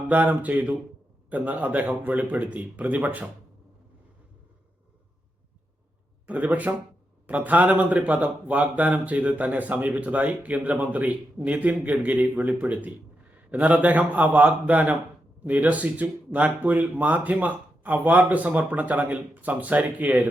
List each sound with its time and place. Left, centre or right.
0.1 s speech: centre
6.2 s speech: centre